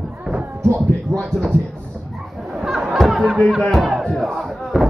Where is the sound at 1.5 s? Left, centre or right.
Right.